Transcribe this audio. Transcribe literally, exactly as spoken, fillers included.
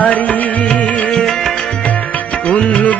কোন।